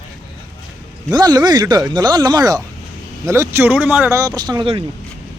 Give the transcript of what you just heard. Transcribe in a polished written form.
ഇന്ന് നല്ല വെയിലിട്ടോ, ഇന്നലെ നല്ല മഴ. ഇന്നലെ ഉച്ചയോടുകൂടി മഴയുടെ പ്രശ്നങ്ങൾ കഴിഞ്ഞു.